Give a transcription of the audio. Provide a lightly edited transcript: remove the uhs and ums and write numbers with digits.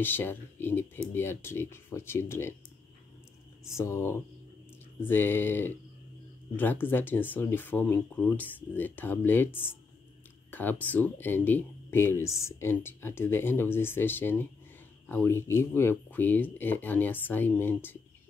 Especially in pediatric, for children. So the drugs that in solid form includes the tablets, capsule, and pills. And at the end of this session, I will give you a quiz, an assignment.